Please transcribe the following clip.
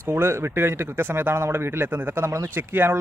School വിട്ട് കഴിഞ്ഞിട്ട് കൃത്യസമയത്താണ് നമ്മുടെ വീട്ടിലെത്തുന്നത്. ഇതൊക്കെ നമ്മളൊന്ന് ചെക്ക് ചെയ്യാനുള്ള.